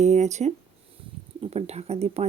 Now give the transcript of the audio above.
গেছে। এরপর ঢাকা দিয়ে 5।